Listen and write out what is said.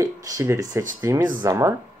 Kişileri seçtiğimiz zaman.